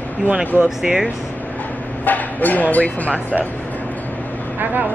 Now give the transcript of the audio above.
You want to go upstairs? Or you want to wait for my stuff? I got.